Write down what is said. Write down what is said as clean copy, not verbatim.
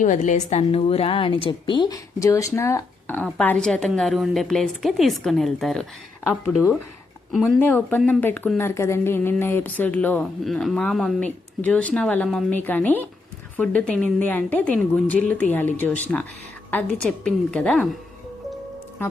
వదిలేస్తాను నువ్వురా అని చెప్పి జ్యోత్స్న పారిజాతం గారు ఉండే ప్లేస్కి తీసుకుని వెళ్తారు. అప్పుడు ముందే ఒప్పందం పెట్టుకున్నారు కదండి నిన్న ఎపిసోడ్లో, మా మమ్మీ జ్యోత్స్న వాళ్ళ మమ్మీ కానీ ఫుడ్ తినింది అంటే దీని గుంజిళ్ళు తీయాలి జ్యోత్స్న, అది చెప్పింది కదా.